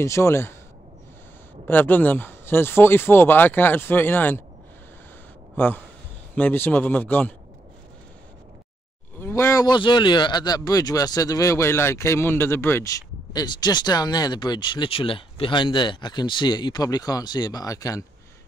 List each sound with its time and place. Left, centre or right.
0.0 s speech: centre
1.7 s speech: centre
5.6 s speech: centre
9.2 s speech: centre